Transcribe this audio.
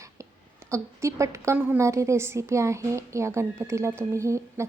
अगदी पटकन होणारी रेसिपी आहे. या गणपतीला तुम्ही ही.